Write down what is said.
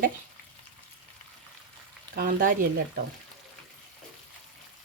കാന്താരിയല്ല കേട്ടോ.